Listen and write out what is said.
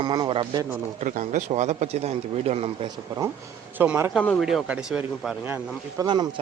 ஒரு அப்டேட் ஒன்று விட்ருக்காங்க. ஸோ அதை பற்றி தான் இந்த வீடியோ நம்ம பேச போகிறோம். ஸோ மறக்காமல் வீடியோ கடைசி வரைக்கும் பாருங்கள். இப்போ தான் நம்ம